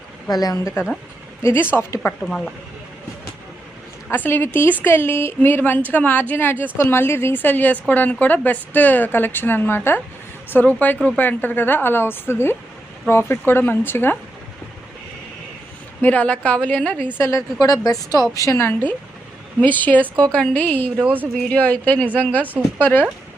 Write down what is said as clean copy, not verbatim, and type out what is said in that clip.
భలే ఉంది కదా. ఇది సాఫ్ట్ పట్టు మళ్ళీ. అసలు ఇవి తీసుకెళ్ళి మీరు మంచిగా మార్జిన్ యాడ్ చేసుకొని మళ్ళీ రీసెల్ చేసుకోవడానికి కూడా బెస్ట్ కలెక్షన్ అనమాట. సో రూపాయికి రూపాయి అంటారు కదా, అలా వస్తుంది. ప్రాఫిట్ కూడా మంచిగా. మీరు అలా కావాలి అన్న రీసెల్లర్కి కూడా బెస్ట్ ఆప్షన్ అండి. మిస్ చేసుకోకండి. ఈరోజు వీడియో అయితే నిజంగా సూపర్.